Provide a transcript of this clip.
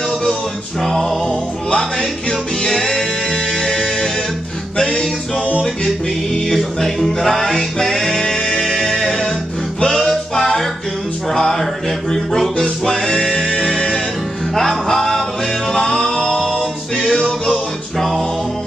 Going strong. Life ain't killed me yet. Thing's gonna get me is a thing that I ain't met. Floods, fire, goons for hire, and every broke a sweat. I'm hobbling along, still going strong.